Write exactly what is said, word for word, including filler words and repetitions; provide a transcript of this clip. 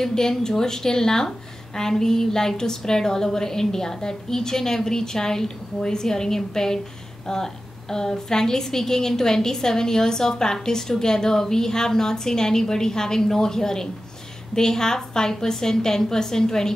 Lived in Josh till now, and we like to spread all over India that each and every child who is hearing impaired, uh, uh, frankly speaking, in twenty-seven years of practice together, we have not seen anybody having no hearing. They have five percent, ten percent, twenty.